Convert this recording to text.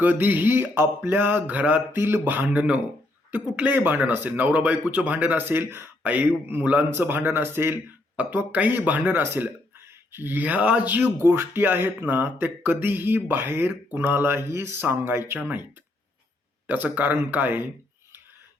कधीही आपल्या घरातील भांडणं, ते कुठलेही भांडण असेल, नवरा बायकोचं भांडण असेल, आई मुलांचं भांडण असेल अथवा काही भांडण असेल, ह्या जी गोष्टी आहेत ना, ते कधीही बाहेर कुणालाही सांगायच्या नाहीत. त्याचं कारण काय आहे?